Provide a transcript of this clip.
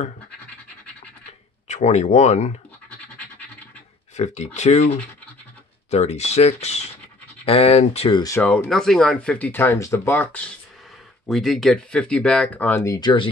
21, 52, 36, and 2. So nothing on 50 times the bucks. We did get 50 back on the Jersey.